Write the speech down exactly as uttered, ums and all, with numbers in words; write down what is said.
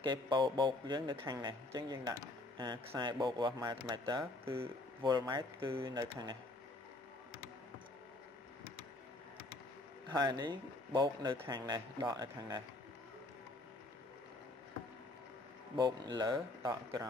គេពោបូកយើងនៅខាងនេះអញ្ចឹងយើងដាក់អាខ្សែបូករបស់ multimeter គឺ voltmeter គឺនៅខាងនេះហើយនេះបូកនៅខាងនេះដកនៅខាងនេះបូកលើដកក្រោម។